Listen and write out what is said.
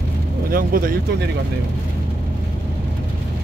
언양보다 1도 내려갔네요.